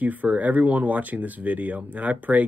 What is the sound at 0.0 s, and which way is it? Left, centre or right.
Speech, right.